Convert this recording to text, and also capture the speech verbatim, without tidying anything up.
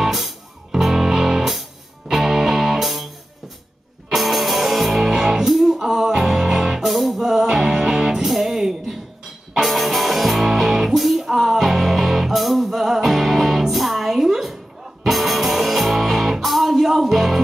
You are overpaid. We are over time. All your work.